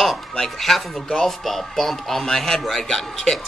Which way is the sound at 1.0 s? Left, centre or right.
Centre.